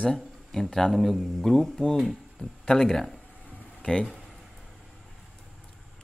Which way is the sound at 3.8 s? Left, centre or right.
Left.